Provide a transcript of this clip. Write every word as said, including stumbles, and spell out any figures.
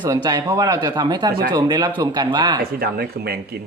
สนใจเพราะว่าเราจะทำให้ท่านผู้ชมได้รับชมกันว่า ไอ้ที่ดำนั่นคือแมงกิน